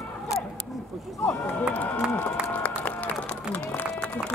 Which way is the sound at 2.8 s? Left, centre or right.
Left.